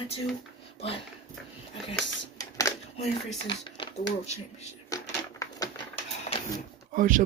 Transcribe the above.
To, but I guess winner faces the world championship. RW.